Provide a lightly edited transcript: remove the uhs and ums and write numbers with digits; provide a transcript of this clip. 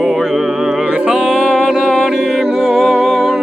하나님을.